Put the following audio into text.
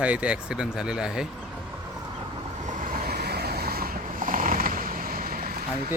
इथे ॲक्सिडेंट झालेला आहे. आणि इथे.